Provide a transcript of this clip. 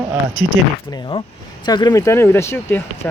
아, 디테일이 이쁘네요. 자, 그러면 일단은 여기다 씌울게요. 자.